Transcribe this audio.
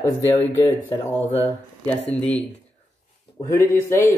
That was very good, said Alza. Yes, indeed. Who did you save?